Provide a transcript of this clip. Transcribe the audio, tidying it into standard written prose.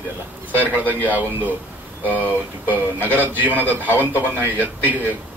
ಇದೆಯಲ್ಲ, ಸರ್ ಹೇಳ್ದಂಗೆ ಆ ಒಂದು ನಗರ ಜೀವನದ ಧಾವಂತವನ್ನ ಎತ್ತಿ.